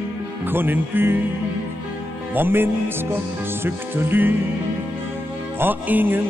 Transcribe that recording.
Kun en by, hvor mennesker søgte ly, og ingen.